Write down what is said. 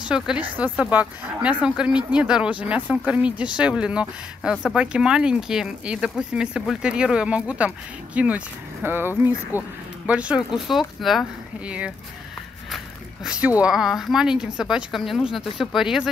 Большое количество собак. Мясом кормить не дороже, мясом кормить дешевле, но собаки маленькие. И, допустим, если бультерьеру я могу там кинуть в миску большой кусок, да, и все. А маленьким собачкам мне нужно это все порезать.